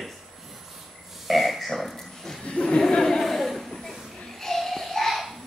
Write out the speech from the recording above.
Excellent.